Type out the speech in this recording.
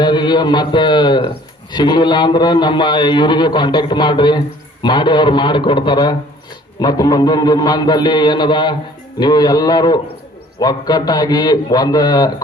ಮತ್ತೆ ಸಿಗ್ಲಿಲ್ಲ ಅಂದ್ರೆ ನಮ್ಮ ಇವರಿಗೆ ಕಾಂಟ್ಯಾಕ್ಟ್ ಮಾಡ್ರಿ, ಮಾಡಿ ಅವ್ರು ಮಾಡಿ ಕೊಡ್ತಾರ. ಮತ್ತು ಮುಂದಿನ ದಿನಮಾನದಲ್ಲಿ ಏನದ, ನೀವು ಎಲ್ಲರೂ ಒಕ್ಕಟ್ಟಾಗಿ ಒಂದು.